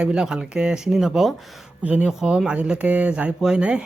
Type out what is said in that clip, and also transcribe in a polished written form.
ঠাইবিলাক ভালকৈ চিনি নাপাওঁ। উজনি অসম আজিলৈকে যাই পোৱাই নাই।